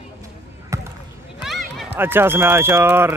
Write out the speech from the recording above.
अच्छा स्मैश और।